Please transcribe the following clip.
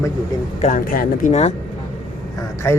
มาอยู่เลนกลางแทนนะพี่นะ ใคร